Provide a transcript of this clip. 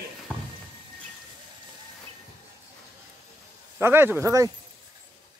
Joga aí, Joga aí.